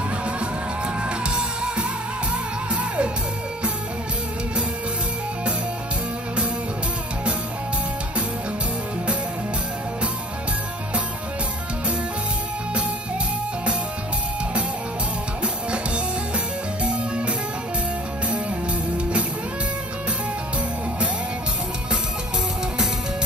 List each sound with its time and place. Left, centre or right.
1.0 s music: centre
16.8 s music: right